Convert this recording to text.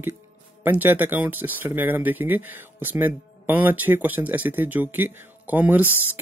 Panchayat accounts assistant में अगर हम देखेंगे उसमें 5-6 क्वेश्चंस ऐसे थे जो कि कॉमर्स।